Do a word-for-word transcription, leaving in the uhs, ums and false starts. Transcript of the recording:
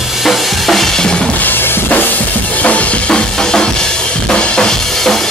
(no speech)